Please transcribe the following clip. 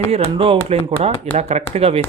రెండో అవుట్లైన్ కూడా ఇలా కరెక్ట్గా వేసి.